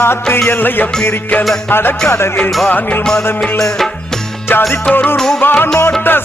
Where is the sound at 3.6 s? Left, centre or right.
Centre.